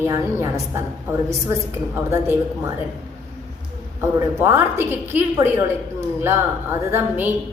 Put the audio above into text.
ஞானஸ்தானம். அவரை விசுவசிக்கணும். அவர் தான் தேவகுமாரன். அவருடைய வார்த்தைக்கு கீழ்ப்படுகிறோம் இல்லைங்களா, அதுதான் மெயின்.